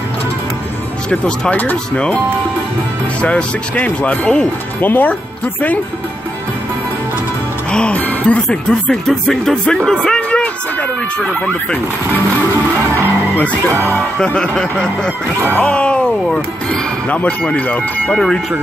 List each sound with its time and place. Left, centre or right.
1.1 s speech: centre
3.2 s speech: centre
4.7 s speech: left
7.7 s music: centre
8.9 s speech: centre
9.8 s a sound: centre
13.9 s speech: centre
18.1 s speech: centre